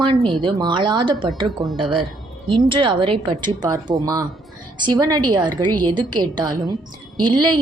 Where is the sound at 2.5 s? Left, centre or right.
Right.